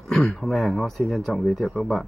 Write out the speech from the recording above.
Hôm nay Hàng Hot xin trân trọng giới thiệu các bạn.